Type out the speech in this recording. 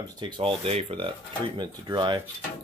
It takes all day for that treatment to dry.